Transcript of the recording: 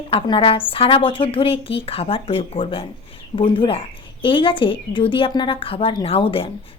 আপনারা সারা বছর ধরে কি খাবার প্রয়োগ করবেন? বন্ধুরা, এই গাছে যদি আপনারা খাবার নাও দেন,